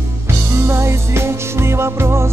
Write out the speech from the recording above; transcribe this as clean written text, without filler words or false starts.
На извечный вопрос.